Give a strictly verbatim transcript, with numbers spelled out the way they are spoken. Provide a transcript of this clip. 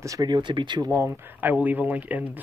This video to be too long, I will leave a link in the